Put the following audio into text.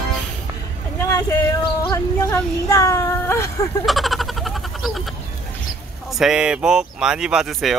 안녕하세요. 안녕합니다. 새해 복 많이 받으세요.